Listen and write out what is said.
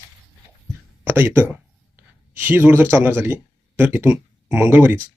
आता इथं ही जोड जर चालणार झाली तर इथून मंगळवारीच.